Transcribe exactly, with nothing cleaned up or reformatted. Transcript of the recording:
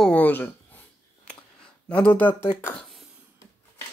Położę. Na dodatek.